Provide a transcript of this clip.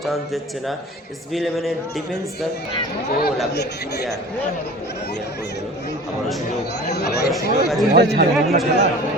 Chance দিচ্ছে না SB ইলেভেনের ডিফেন্স। ও lovely clear, clear করে দিল। আবারও সুযোগ, আবারও সুযোগ আছে।